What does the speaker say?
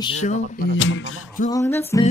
Show you.